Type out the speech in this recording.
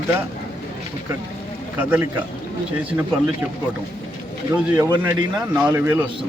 ఒక కదలిక చేసిన పనులు చెప్పుకోవటం. ఈరోజు ఎవరిని అడిగినా 4,000 వస్తుంది.